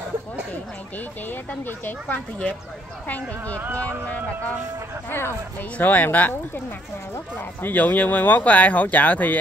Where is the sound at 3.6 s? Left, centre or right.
Right.